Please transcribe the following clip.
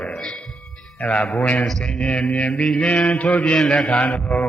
အဲ့ဒါဘဝင်စင်ခင်မြင်ပြီးလင်ထိုးပြင်းလက်ခံတော့။